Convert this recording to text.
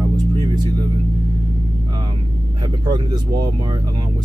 I was previously living. Have been parking at this Walmart along with